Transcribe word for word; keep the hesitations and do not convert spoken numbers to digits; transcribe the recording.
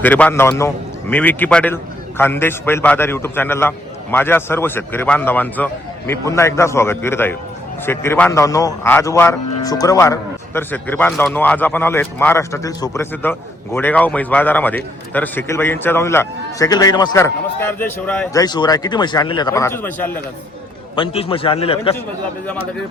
शेतकरी बांधवांनो, मी विक्की पाटील, खानदेश बैल बाजार युट्यूब चॅनलला माझ्या सर्व शेतकरी बांधवांचं मी पुन्हा एकदा स्वागत करीत आहे. शेतकरी बांधवांनो, आज वार शुक्रवार. तर शेतकरी बांधवांनो, आज आपण आलो आहेत महाराष्ट्रातील सुप्रसिद्ध घोडेगाव म्हैस बाजारामध्ये. तर शकील भाई यांच्या दावणीला. शकील भाई, नमस्कार. नमस्कार, जय शिवराय. जय शिवराय. किती म्हशी आणलेल्या आहेत आपण आज? पंचवीस म्हशी आणल्या आहेत. पंचवीस म्हशी आणलेल्या आहेत का? पंचवीस म्हशी आपल्या माझ्याकडे.